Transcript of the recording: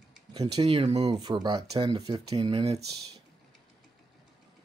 Continue to move for about 10 to 15 minutes.